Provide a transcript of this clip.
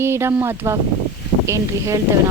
Freedom ಅಥವಾ ಏನ್ರಿ ಹೇಳ್ತೇವೆ.